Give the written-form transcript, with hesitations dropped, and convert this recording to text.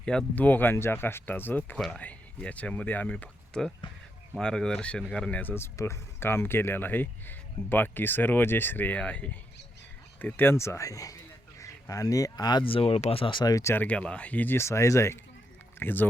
या दोघांच्या कष्टाचं फळ आहे. याच्यामध्ये आम्ही फक्त मार्गदर्शन करण्याचंच काम केलेलं आहे. बाकी सर्व जे श्रेय आहे ते त्यांचं आहे. आणि आज जवळपास असा विचार केला, ही जी साईज आहे ही जवळ.